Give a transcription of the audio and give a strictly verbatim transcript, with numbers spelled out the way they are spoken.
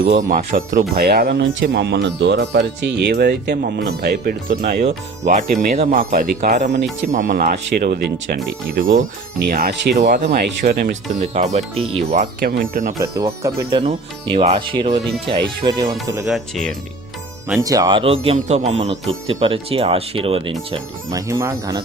ఇదిగో మా శత్రు భయాల నుంచి మమ్మల్ని దూరపరిచి, ఏవైతే మమ్మల్ని భయపెడుతున్నాయో వాటి మీద మాకు అధికారమునిచ్చి మమ్మల్ని ఆశీర్వదించండి. ఇదిగో నీ ఆశీర్వాదం ఐశ్వర్యం ఇస్తుంది కాబట్టి ఈ వాక్యం వింటున్న ప్రతి ఒక్క బిడ్డను నీవు ఆశీర్వదించి ఐశ్వర్యవంతులుగా చేయండి. మంచి ఆరోగ్యంతో మమ్మల్ని తృప్తిపరిచి ఆశీర్వదించండి. మహిమ ఘనత.